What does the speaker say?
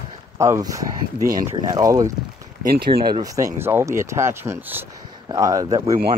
of the internet, all the Internet of Things, all the attachments that we want.